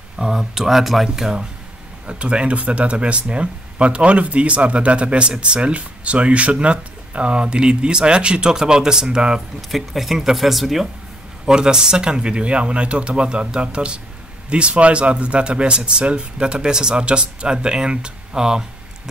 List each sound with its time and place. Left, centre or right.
0.2 s speech: centre
2.0 s speech: right
9.6 s speech: centre
11.4 s speech: centre